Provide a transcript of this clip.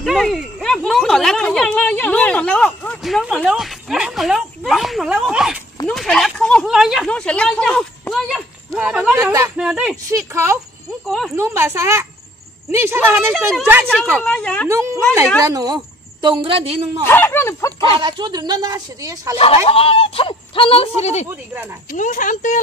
Nung no la khau. Nung no la. Nung no la. Nung no la. Nung no la. Nung se la khau. Nung se la khau. La ya. Nung no la ya. Na dei. Si khau. Nung ba sa ha. Ni sa ha ni pen jat si khau. Nung no naigra no. Tonggra di nung no. Para chudri no na siri salai nai. Thana siri di. Buri gra nai. Nung sa amtui.